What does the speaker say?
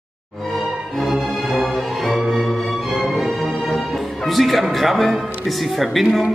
Musik am Grabbe ist die Verbindung